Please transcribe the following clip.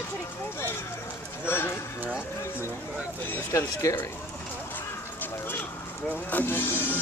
Pretty cool though. Yeah. It's kind of scary.